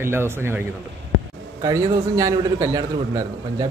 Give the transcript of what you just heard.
എല്ലാ ദിവസവും ഞാൻ കഴിക്കുന്നുണ്ട്. കഴിഞ്ഞ ദിവസം ഞാനിവിടെ ഒരു കല്യാണത്തിന് പോയിട്ടുണ്ടായിരുന്നു. പഞ്ചാബി.